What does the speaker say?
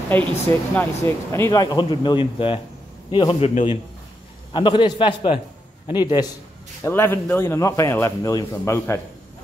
86, 96. I need like 100 million there. I need 100 million. And look at this Vespa. I need this. 11 million. I'm not paying 11 million for a moped.